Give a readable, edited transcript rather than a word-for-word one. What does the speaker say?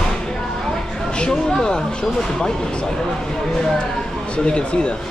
Show them what the bite looks like, so they can see the.